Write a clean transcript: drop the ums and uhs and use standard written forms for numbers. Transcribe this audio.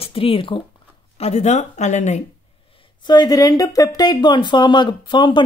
3 இருக்கும். அதுதான் alanine. So இது ரெண்டும் peptide bond form.